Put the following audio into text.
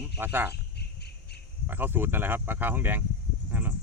ปลาซ่า ปลาเข้าสูตรนั่นแหละครับปลาขาวห้องแดงนะครับเนาะ